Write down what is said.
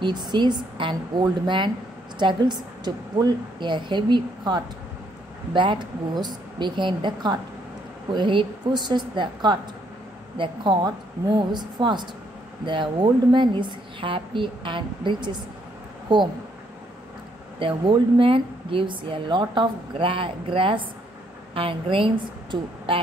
It sees an old man struggles to pull a heavy cart. Bat goes behind the cart. It pushes the cart. The cart moves fast. The old man is happy and reaches home. The old man gives a lot of grass and grains to Bat.